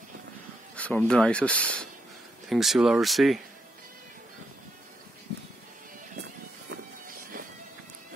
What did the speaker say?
It's one of the nicest things you'll ever see.